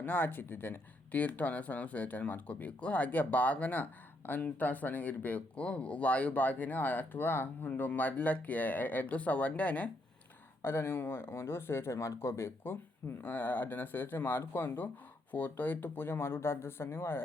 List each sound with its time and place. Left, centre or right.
0.0 s speech: left
10.6 s speech: left